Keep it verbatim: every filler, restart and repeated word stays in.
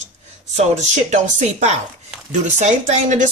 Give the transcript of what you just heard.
so the shit don't seep out. Do the same thing to this.